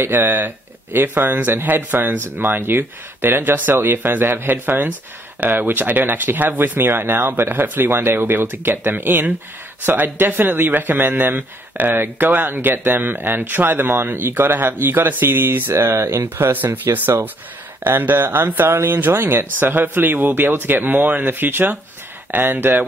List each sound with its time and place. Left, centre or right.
0.0 s speech: right
16.5 s speech: right